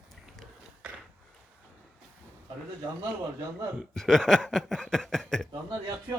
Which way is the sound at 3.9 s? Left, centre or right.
Centre.